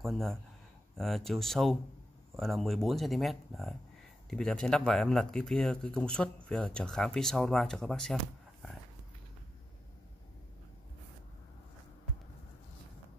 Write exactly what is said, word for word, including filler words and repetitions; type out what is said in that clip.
Còn uh, chiều sâu là mười bốn xăng ti mét. Đấy. Thì bây giờ em sẽ lắp vào, em lật cái phía cái công suất phía trở kháng phía sau loa cho các bác xem. Đấy.